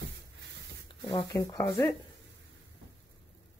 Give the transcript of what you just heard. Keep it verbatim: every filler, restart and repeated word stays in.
Walk-in closet.